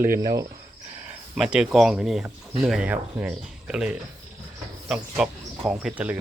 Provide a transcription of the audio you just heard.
ริญแล้ว มาเจอกองอยู่นี่ครับ เหนื่อยครับเหนื่อยก็เลย ต้องก๊อปของเพชรเจริญ